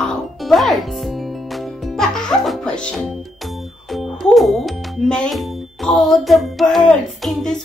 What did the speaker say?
Birds. But I have a question. Who made all the birds in this